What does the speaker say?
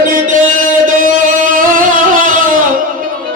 दे दो।